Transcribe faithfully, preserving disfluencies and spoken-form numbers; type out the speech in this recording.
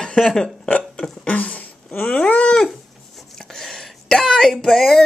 Mm. Die, bear!